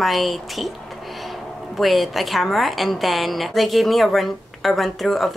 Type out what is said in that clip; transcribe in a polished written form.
My teeth with a camera, and then they gave me a run through of